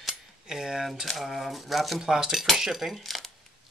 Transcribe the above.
And wrapped in plastic for shipping.